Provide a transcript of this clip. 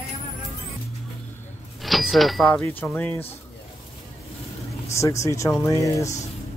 You said 5 each on these? 6 each on these.